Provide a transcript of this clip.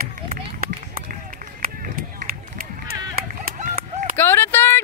Go to third.